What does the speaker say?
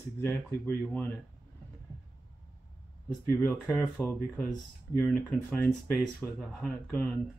Exactly where you want it. Let's be real careful because you're in a confined space with a hot gun.